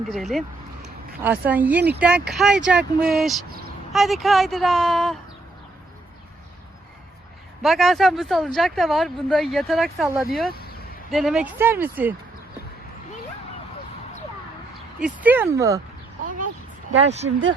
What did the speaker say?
İndirelim. Hasan yenikten kayacakmış. Hadi kaydıra. Bak Hasan, bu salıncak da var. Bunda yatarak sallanıyor. Denemek ister misin? İstiyor mu? Evet. Gel şimdi.